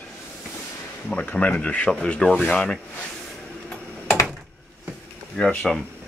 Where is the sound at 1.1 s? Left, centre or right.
Left.